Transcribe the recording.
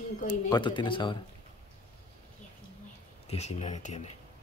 ¿Cuánto tienes ahora? 19. 19 tiene.